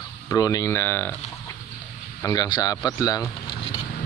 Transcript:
Pruning na hanggang sa apat lang.